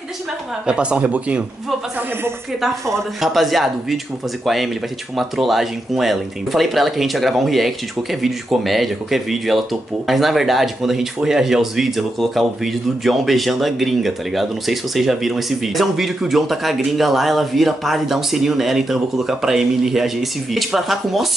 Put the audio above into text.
Deixa eu me arrumar. Vai passar um reboquinho? Vou passar um reboco porque tá foda. Rapaziada, o vídeo que eu vou fazer com a Emily vai ser tipo uma trollagem com ela, entendeu? Eu falei pra ela que a gente ia gravar um react de qualquer vídeo de comédia, qualquer vídeo, e ela topou. Mas na verdade, quando a gente for reagir aos vídeos, eu vou colocar o vídeo do John beijando a gringa, tá ligado? Não sei se vocês já viram esse vídeo. Mas é um vídeo que o John tá com a gringa lá, ela vira, pá, ele dá um selinho nela, então eu vou colocar pra Emily reagir a esse vídeo. E, tipo, ela tá com o maior